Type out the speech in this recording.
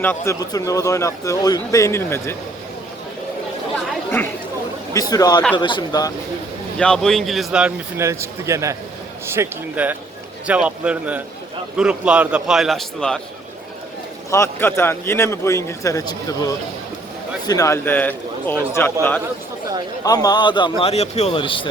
Oynattığı, bu turnuvada oynattığı oyun beğenilmedi. Bir sürü arkadaşım da "Ya bu İngilizler mi finale çıktı gene?" şeklinde cevaplarını gruplarda paylaştılar. Hakikaten yine mi bu İngiltere çıktı, bu finalde olacaklar? Ama adamlar yapıyorlar işte.